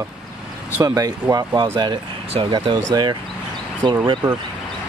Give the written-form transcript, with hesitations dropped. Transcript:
Swim bait while I was at it. So I got those there. It's a little ripper.